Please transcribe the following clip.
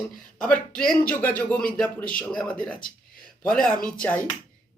আবার ট্রেন যোগাযোগও মেদিনীপুরের সঙ্গে আমাদের আছে। ফলে আমি চাই।